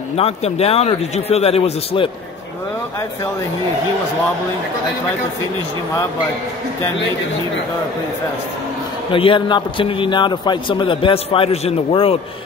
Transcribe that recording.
Knocked him down, or did you feel that it was a slip? Well, I felt that he was wobbling. I tried to finish him up, but can't make it. He recovered pretty fast. Now, you had an opportunity now to fight some of the best fighters in the world.